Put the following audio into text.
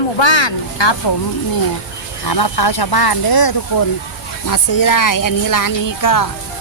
หมู่บ้านครับผมเนี่ยหามะพร้าวชาวบ้านเด้อทุกคนมาซื้อได้ อันนี้ร้านนี้ก็